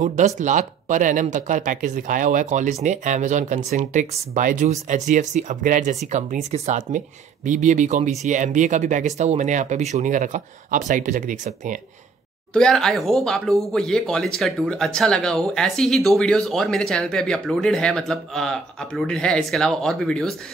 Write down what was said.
10 lakh per annum तक का package दिखाया हुआ है कॉलेज ने Amazon, Concentrix, Byju's, HDFC, upgrade जैसी कंपनीज के साथ में। BBA, BCom, BCA, MBA का भी पैकेज था, वो मैंने यहाँ पे भी शो नहीं कर रखा, आप साइट पे जाकर देख सकते हैं। तो यार I hope आप लोगों को ये कॉलेज का टूर अच्छा लगा हो। ऐसी ही दो वीडियोस और मेरे चैनल पे अभी अपलोडेड है, मतलब अपलोडेड है, इसके अलावा और भी वीडियोस।